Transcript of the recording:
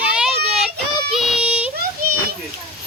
এই যে টুকি।